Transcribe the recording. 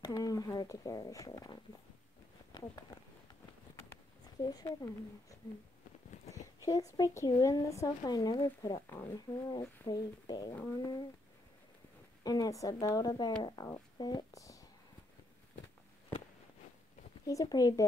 Kind of hard to get her shirt on. Okay. Let's get her shirt on. She looks pretty cute in this outfit. I never put it on her. It's pretty big on her. And it's a Build-A-Bear outfit. He's a pretty big.